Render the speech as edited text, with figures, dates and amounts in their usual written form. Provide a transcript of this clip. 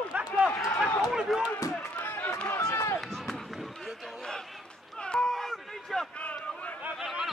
Back up! Back up, all of you over there!